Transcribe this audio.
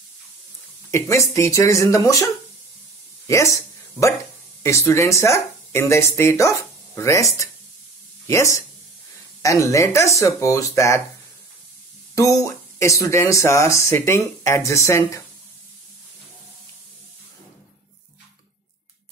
It means teacher is in the motion. Yes, but students are in the state of rest. Yes. And let us suppose that two students are sitting adjacent.